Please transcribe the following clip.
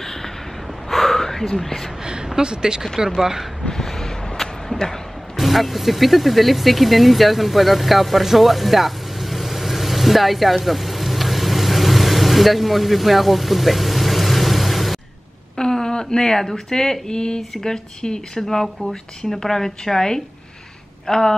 Изморих се. Нося тежка торба. Да. Ако се питате дали всеки ден изяждам по една такава пържола, да. Да, изяждам. Даже може би понякога по две. Наядох се и сега след малко ще си направя чай.